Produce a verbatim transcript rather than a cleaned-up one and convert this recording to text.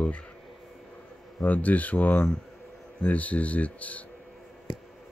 But this one, this is it.